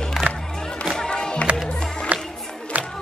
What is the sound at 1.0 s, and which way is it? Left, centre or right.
Music, left.